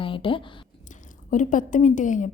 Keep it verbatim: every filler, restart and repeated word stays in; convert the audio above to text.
ആയിട്ട് ഒരു പത്ത് മിനിറ്റ് കഴിഞ്ഞപ്പോൾ.